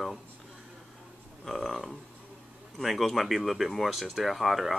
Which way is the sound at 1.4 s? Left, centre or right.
Centre.